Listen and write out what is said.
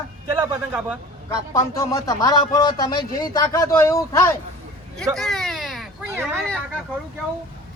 કેટલા પતંગ કાપા? કાપવામાં તો તમારા પર હોય, તમે જેવી તાકાત હોય એવું થાય. કોઈ અમારે કાકા ખરું કેવું?